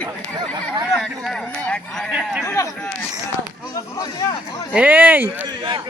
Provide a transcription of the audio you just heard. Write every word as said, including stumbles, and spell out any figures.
এই।